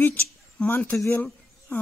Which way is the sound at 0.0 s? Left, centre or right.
Left.